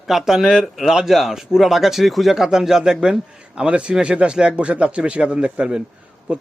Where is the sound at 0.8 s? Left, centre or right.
Centre.